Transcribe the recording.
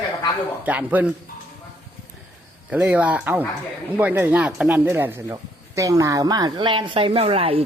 จานเพิ่น ก็เลยว่า เอ้า มันบ่ได้ยากปานนั้นเด้อล่ะ ซั่นดอก แต่งหน้ามาแล่นใส่แมวล่าอีก